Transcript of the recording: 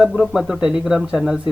Group ಮತ್ತು Telegram channels.